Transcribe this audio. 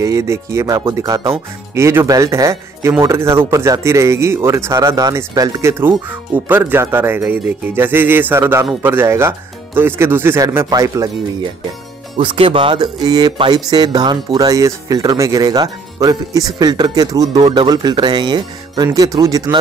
ये देखिए, मैं आपको दिखाता हूँ। ये जो बेल्ट है ये मोटर के साथ ऊपर जाती रहेगी और सारा धान इस बेल्ट के थ्रू ऊपर जाता रहेगा। ये देखिए, जैसे ये सारा धान ऊपर जाएगा तो इसके दूसरी साइड में पाइप लगी हुई है। उसके बाद ये पाइप से धान पूरा ये फिल्टर में गिरेगा और इस फिल्टर के थ्रू दो डबल फिल्टर हैं ये, इनके थ्रू जितना